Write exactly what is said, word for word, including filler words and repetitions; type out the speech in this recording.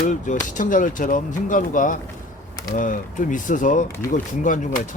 저 시청자들처럼 흰가루가 어, 좀 있어서 이걸 중간중간에.